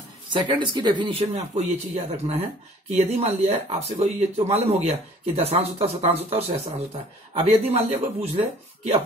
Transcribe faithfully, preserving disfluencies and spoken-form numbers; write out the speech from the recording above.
Second इसकी definition में आपको ये चीज याद रखना है कि यदि मान लिया है आपसे कोई ये तो मालूम हो गया कि दशांश होता है, शतांश होता है और सहस्रांश होता है। अब यदि मान लिया कोई पूछ ले कि।